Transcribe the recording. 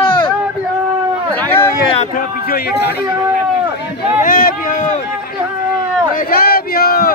Side होइए, थोड़ा पीछे होइए, गाड़ी। जय बिहार, जय जय बिहार।